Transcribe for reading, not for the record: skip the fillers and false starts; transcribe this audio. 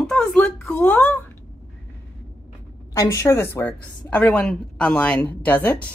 Those look cool. I'm sure this works. Everyone online does it.